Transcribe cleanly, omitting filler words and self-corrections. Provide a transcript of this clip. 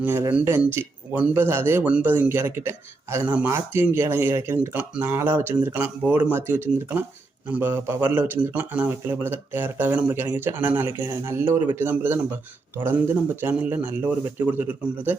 2 5 9, அதே 9 இங்கே இறக்கிட்டேன். அதை நான் மாற்றி இங்கே இறக்கிருந்துருக்கலாம், 4ஆக வச்சுருந்துருக்கலாம், போர்டு மாற்றி வச்சுருந்துருக்கலாம், நம்ம பவரில் வச்சுருந்துருக்கலாம். ஆனால் வைக்கல பிரதர், டேரெக்டாகவே நம்மளுக்கு இறங்கிடுச்சு. ஆனால் நாளைக்கு நல்ல ஒரு வெற்றி தான் பிரதர். நம்ம தொடர்ந்து நம்ம சேனலில் நல்ல ஒரு வெற்றி கொடுத்துட்டு இருக்கோம் பிரதர்.